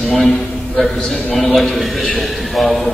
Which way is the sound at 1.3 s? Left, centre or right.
Centre.